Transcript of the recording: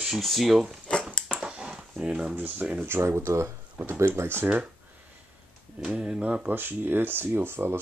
She's sealed, and I'm just letting it dry with the Bakelights here. And but she is sealed, fellas.